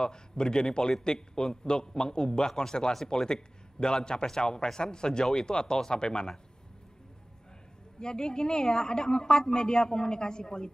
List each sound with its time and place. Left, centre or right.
0.0 s a woman's voice: centre
8.0 s a woman's voice: centre